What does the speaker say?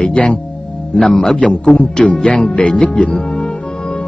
Giang, nằm ở vòng cung Trường Giang đệ nhất vịnh.